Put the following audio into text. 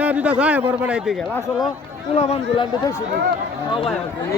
যায় বরবাড়াইতে গেল আসলে পোলাপান গুলা বেশি।